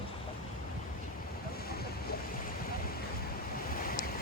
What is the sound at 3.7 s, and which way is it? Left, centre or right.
Waves, left.